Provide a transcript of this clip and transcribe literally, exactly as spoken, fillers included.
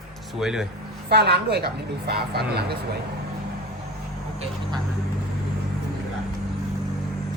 สวยเลย ฝาหลังด้วยครับนี่ดูฝาฝาหลังก็สวย โอเคไม่ทันนะ ไม่เป็นไร